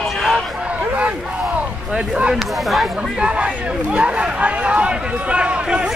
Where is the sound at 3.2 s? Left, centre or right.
Centre.